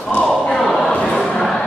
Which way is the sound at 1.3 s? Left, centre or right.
Centre.